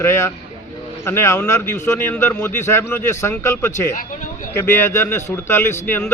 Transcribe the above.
રહ્યા અને આવનાર દિવસોની અંદર મોદી સાહેબનો જે સંકલ્પ છે કે 2047ની અંદર.